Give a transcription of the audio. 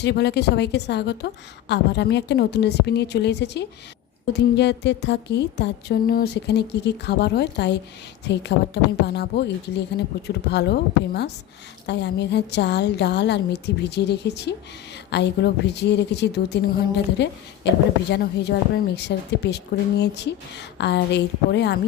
শ্রীভোলাকে সবাইকে স্বাগত। আবার আমি একটা নতুন রেসিপি নিয়ে চলে এসেছি। ইন্ডিয়াতে থাকি, তার জন্য সেখানে কী কী খাবার হয় তাই সেই খাবারটা আমি বানাবো। ইডলি এখানে প্রচুর ভালো ফেমাস, তাই আমি এখানে চাল, ডাল আর মেথি ভিজিয়ে রেখেছি। আর এগুলো ভিজিয়ে রেখেছি 2-3 ঘন্টা ধরে। এরপরে ভেজানো হয়ে যাওয়ার পরে মিক্সারেতে পেস্ট করে নিয়েছি। আর এরপরে আমি